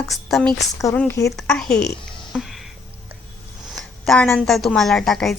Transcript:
मस्त मिक्स करून घेत आहे. त्यानंतर तुम्हाला टाकायचं.